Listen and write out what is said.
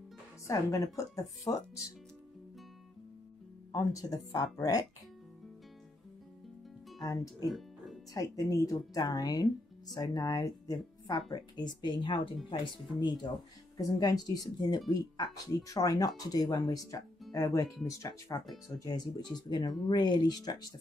So I'm going to put the foot onto the fabric and take the needle down. So now the fabric is being held in place with the needle, because I'm going to do something that we actually try not to do when we're working with stretch fabrics or jersey, which is we're going to really stretch the